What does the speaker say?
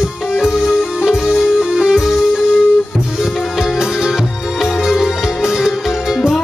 (no speech)